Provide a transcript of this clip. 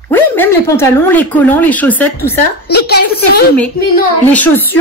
Oui, même les pantalons, les collants, les chaussettes, tout ça. Les caleçons. Tout est filmé. Mais non. Les chaussures.